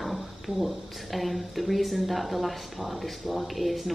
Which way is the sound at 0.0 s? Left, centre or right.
Centre.